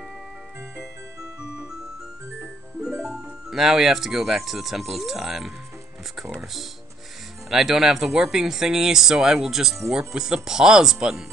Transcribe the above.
Now we have to go back to the Temple of Time, of course. And I don't have the warping thingy, so I will just warp with the pause button.